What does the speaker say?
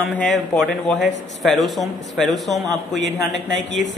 है इंपॉर्टेंट वो है स्फेरोसोम। स्फेरोसोम आपको ये ध्यान रखना है कि ये